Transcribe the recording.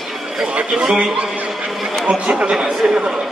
意気込み。もう勝ってないですよ。